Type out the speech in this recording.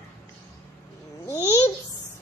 Leaves.